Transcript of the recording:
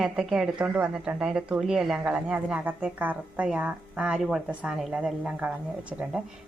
ഏത്തയ്ക്ക എടുത്തുകൊണ്ട് വന്നിട്ടുണ്ട്. അതിന്റെ തൊലിയെല്ലാം കളഞ്ഞ് അതിനകത്തെ കറുത്ത നാര് പോലത്തെ സാധനമില്ല, അതെല്ലാം കളഞ്ഞ് വെച്ചിട്ടുണ്ട്.